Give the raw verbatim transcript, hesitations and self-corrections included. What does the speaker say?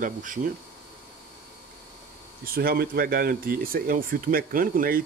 Da buchinha. Isso realmente vai garantir. Esse é um filtro mecânico, né? E